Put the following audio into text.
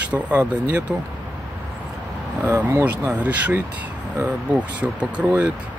Что ада нету, можно грешить, Бог все покроет.